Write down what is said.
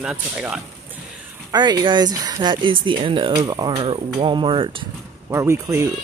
That's what I got. All right, you guys, that is the end of our Walmart, our weekly